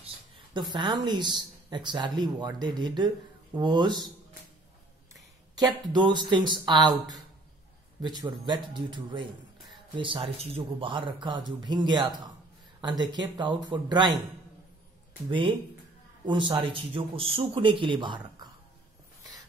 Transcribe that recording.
The families, exactly what they did was kept those things out which were wet due to rain. वे सारी चीजों को बाहर रखा जो भींग गया था, and they kept out for drying. वे उन सारी चीजों को सूखने के लिए बाहर रखा।